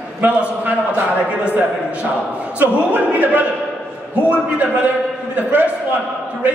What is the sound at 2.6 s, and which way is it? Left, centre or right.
Speech, right.